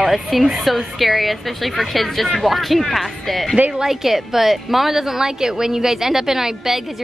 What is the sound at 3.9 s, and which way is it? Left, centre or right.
A woman's voice, centre.